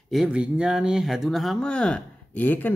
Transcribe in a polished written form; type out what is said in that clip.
ඒ විඥානය හැදුනහම ඒක.